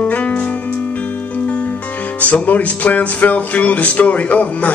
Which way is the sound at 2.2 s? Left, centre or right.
Left.